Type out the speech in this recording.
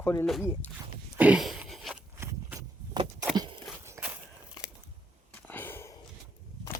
ખોલી લઈએ.